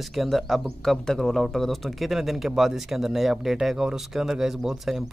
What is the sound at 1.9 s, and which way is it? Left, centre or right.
Speech, centre.